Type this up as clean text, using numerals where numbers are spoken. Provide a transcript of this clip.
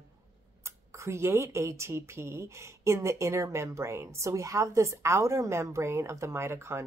create ATP in the inner membrane. So we have this outer membrane of the mitochondria.